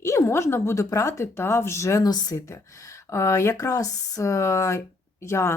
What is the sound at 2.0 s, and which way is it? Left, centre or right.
Speech, left.